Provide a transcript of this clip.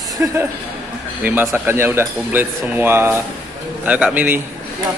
Ini masakannya udah komplit semua. Ayo Kak Mini.